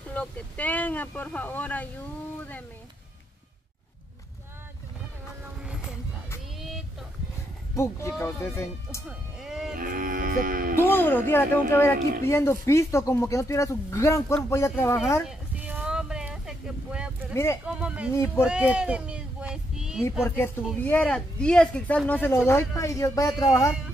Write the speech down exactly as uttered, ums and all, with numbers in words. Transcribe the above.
Lo que tenga, por favor, ayúdeme. Muchacho, me regala un centavito. Puchica, usted, señor. Usted todos los días la tengo que ver aquí pidiendo pisto, como que no tuviera su gran cuerpo para ir a trabajar. Sí, sí, hombre, ya sé que pueda, pero mire, como me ni porque tu, mis huesitos, ni porque tuviera diez quetzales no se lo doy. Ay, Dios, vaya a trabajar.